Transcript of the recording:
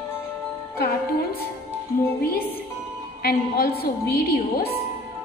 Cartoons, movies and also videos.